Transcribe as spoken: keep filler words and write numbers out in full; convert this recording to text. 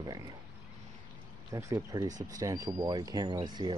It's actually a pretty substantial wall. You can't really see it.